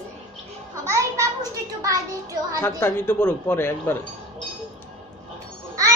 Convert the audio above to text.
সবাই বাবু একটু বাইরে একটু থাক থাক, একটু পড়ুক, পরে একবারে।